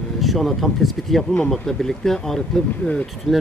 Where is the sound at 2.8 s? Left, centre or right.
Left.